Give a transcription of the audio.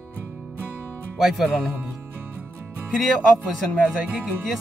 Wiper run होगी। फिर ये ऑफ पोजीशन में आ जाएगी क्योंकि ये।